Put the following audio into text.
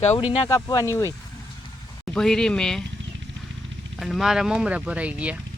આવડી ના કાપવાની હોય. ભૈરી મેં અને મારા મમરા ભરાઈ ગયા.